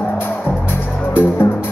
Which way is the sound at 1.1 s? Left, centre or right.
Left.